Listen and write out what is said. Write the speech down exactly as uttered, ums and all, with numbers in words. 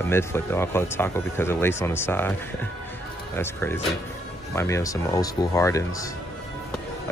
Midfoot though, I call it taco because it lace on the side. That's crazy. Remind me of some old school Hardens.